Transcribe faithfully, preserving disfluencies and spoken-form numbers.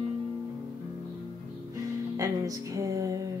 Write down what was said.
And his care.